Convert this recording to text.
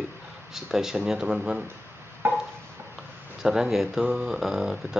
citationnya teman-teman. Caranya yaitu kita